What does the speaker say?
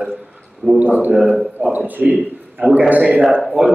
root of the tree. And we can say that all